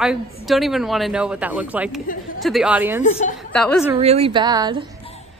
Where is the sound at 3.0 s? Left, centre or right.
Left.